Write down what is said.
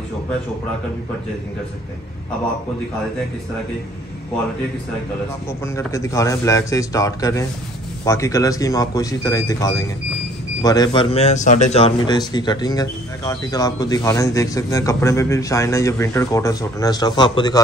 Shop है, shop पर आकर भी परचेजिंग कर सकते हैं। अब आपको दिखा देते हैं किस तरह की क्वालिटी है, किस तरह के कलर। आपको ओपन करके दिखा रहे हैं, ब्लैक से स्टार्ट कर रहे हैं, बाकी कलर्स की हम आपको इसी तरह ही दिखा देंगे। बड़े पर में 4.5 मीटर इसकी कटिंग है। एक आर्टिकल आपको दिखा रहे हैं, देख सकते हैं कपड़े में भी शाइन है। ये विंटर कॉटन सोटन है स्टफ आपको दिखा।